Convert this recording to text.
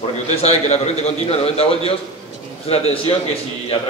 Porque ustedes saben que la corriente continua, 90 voltios, es una tensión que si a